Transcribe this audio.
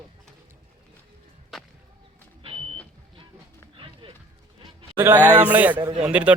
നമ്മള് മുന്തിരിത്തോട്ടം.